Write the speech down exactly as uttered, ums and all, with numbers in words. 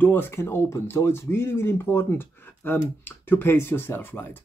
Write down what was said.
Doors can open. So it's really, really important um, to pace yourself right.